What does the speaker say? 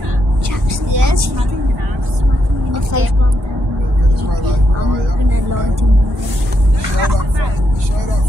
Jackson, yes. I'm gonna lie to you. Show that.